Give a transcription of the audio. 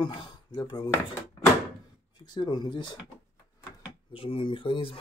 Для промывки. Фиксируем здесь зажимной механизм.